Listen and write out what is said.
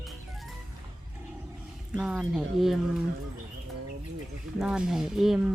นอนให้อิ่ม นอนให้อิ่ม